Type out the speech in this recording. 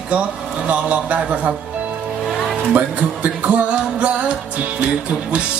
ก็น้องๆลองได้ปะครับ มันคงเป็นความรักที่เปลี่ยนคำว่า